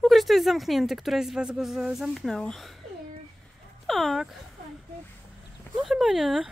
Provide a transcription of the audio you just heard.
Ugryź to jest zamknięty, któraś z was go zamknęło. Nie. Tak. No chyba nie.